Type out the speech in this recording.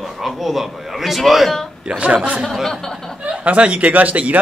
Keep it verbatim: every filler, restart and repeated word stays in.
学校なんかやめちまえ。いらっしゃいませ。 항상 이 개그 하실 때.